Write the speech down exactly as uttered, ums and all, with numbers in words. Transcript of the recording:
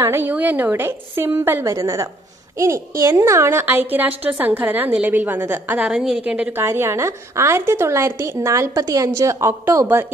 ആണ് U N ഒയുടെ symbol വരുന്നത്. ഇനി എന്നാണ് ഐക്യരാഷ്ട്ര സംഘടന നിലവിൽ വന്നത്? അത് അറിഞ്ഞിരിക്കേണ്ട ഒരു കാര്യമാണ്. ആയിരത്തി തൊള്ളായിരത്തി നാൽപ്പത്തി അഞ്ച് ഒക്ടോബർ.